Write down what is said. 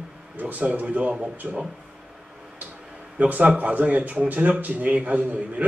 역사의 의도와 목적, 역사 과정의 총체적 진행이 가진 의미를.